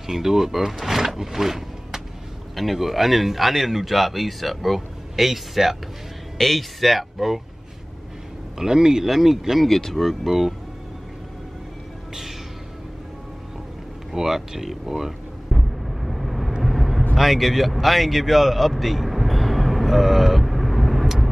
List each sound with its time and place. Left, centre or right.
0.0 s speech: centre
6.3 s speech: centre
8.5 s speech: right
9.0 s speech: centre
9.7 s speech: centre
9.9 s speech: centre
14.1 s a sound: centre
16.6 s vehicle: centre
17.1 s a sound: centre